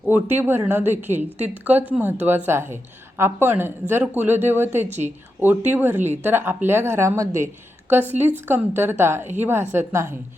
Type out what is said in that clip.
ओटी भरणं देखील तितकंच महत्त्वाचं आहे. आपण जर कुलदेवतेची ओटी भरली तर आपल्या घरामध्ये कसलीच कमतरता ही भासत नाही.